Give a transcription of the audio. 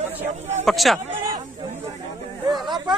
पक्षा.